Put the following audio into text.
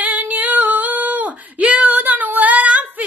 You don't know what I'm feeling.